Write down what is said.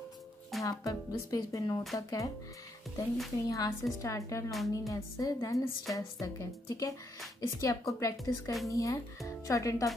यहाँ पर इस पेज पे नो तक है, then फिर यहाँ से स्टार्ट है लोनलीनेस से, then stress तक है, ठीक है। इसकी आपको प्रैक्टिस करनी है। शॉर्ट एंड तो आप।